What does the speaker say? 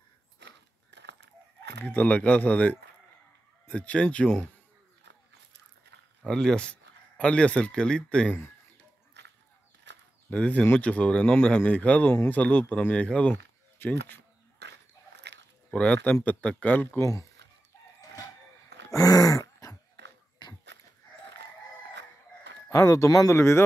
Aquí está la casa de Chencho, alias el Quelite. Le dicen muchos sobrenombres a mi ahijado. Un saludo para mi ahijado, Chencho. Por allá está en Petacalco. Ando tomando el video.